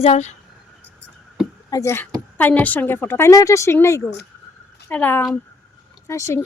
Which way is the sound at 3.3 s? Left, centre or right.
Left.